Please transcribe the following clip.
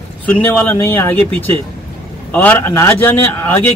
सुनने वाला नहीं है आगे पीछे, और ना जाने आगे।